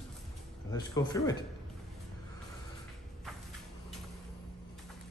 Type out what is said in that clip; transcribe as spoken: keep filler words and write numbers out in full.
Let's go through it.